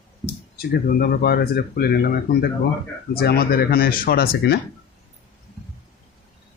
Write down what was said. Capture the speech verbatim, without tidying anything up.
শিক্ষার্থী বন্ধু, আমরা পাওয়ার আইসিটা খুলে নিলাম। এখন দেখবো যে আমাদের এখানে শর্ট আছে কিনা।